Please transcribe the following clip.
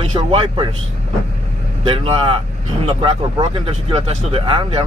Windshield wipers. They're not cracked or broken. They're secure attached to the arm. The arm.